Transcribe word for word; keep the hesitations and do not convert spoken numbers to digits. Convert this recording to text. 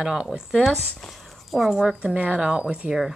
Out with this, or work the mat out with your